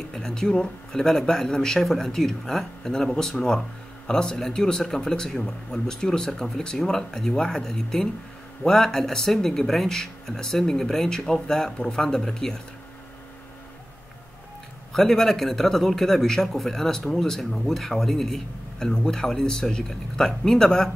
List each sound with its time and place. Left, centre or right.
0.1 s a man's voice: centre
14.9 s a man's voice: centre